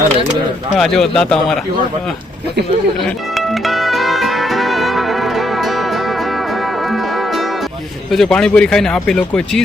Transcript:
હા, જો દાતા અમારા. તો જો પાણીપુરી ખાઈને આપે લોકો ચીઝ.